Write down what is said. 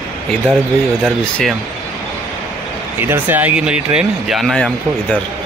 इधर भी उधर भी सेम। इधर से आएगी मेरी ट्रेन, जाना है हमको इधर।